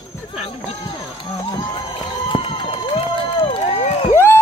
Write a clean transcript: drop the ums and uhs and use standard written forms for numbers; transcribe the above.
It's time to get you some.